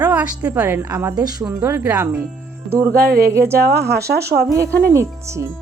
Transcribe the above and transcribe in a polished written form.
আসতে পারেন আমাদের সুন্দর গ্রামে। দুর্গার রেগে যাওয়া হাসা সবই এখানে নিচ্ছি।